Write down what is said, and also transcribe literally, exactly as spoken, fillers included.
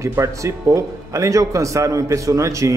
Que participou, além de alcançar um impressionante.